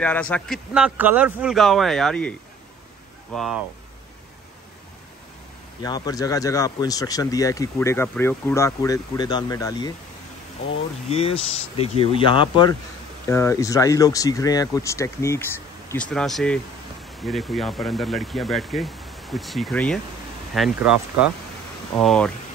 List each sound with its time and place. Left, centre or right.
0.0 s speech: centre
3.3 s speech: centre
5.8 s speech: centre
11.1 s speech: centre